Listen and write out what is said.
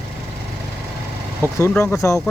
60 รองกระสอบ